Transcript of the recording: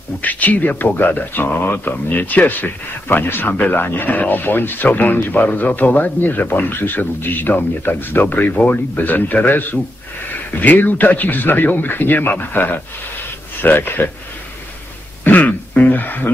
Uczciwie pogadać. O, to mnie cieszy, panie szambelanie. No, bądź co bądź, bardzo to ładnie, że pan przyszedł dziś do mnie tak z dobrej woli, bez interesu. Wielu takich znajomych nie mam. Tak.